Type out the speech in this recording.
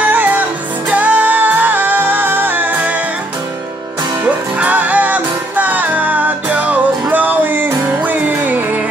I am the sky, but I am not your blowing wind.